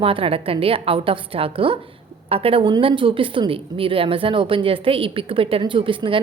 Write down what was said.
మాత్రం అడగండి, out of stock. అక్కడ ఉందని చూపిస్తుంది. మీరు అమెజాన్ ఓపెన్ చేస్తే ఈ పిక్ పెట్టారని చూపిస్తుంది, కానీ.